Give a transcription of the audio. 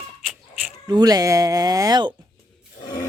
รู้แล้ว